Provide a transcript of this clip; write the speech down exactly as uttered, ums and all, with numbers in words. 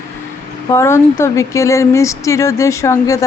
পড়ন্ত বিকেলের মিষ্টি রোদের সঙ্গে।